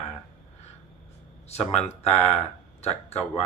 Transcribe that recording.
Samantā